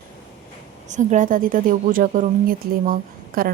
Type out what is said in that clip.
सगळ्यात आधी तर देवपूजा करून घेतली मग, कारण.